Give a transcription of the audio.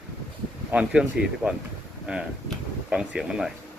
On เครื่องทีพี่บอล ฟังเสียงมันหน่อย